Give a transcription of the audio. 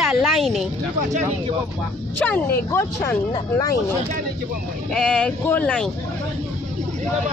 Line ne. Can ne, go can line ne. Eh, go line.